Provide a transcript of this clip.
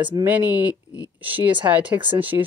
Many she has had ticks and she